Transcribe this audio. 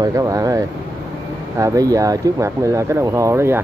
Rồi các bạn ơi, bây giờ trước mặt mình là cái đồng hồ đó nha.